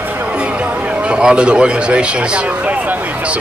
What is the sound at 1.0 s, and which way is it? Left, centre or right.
Speech, centre.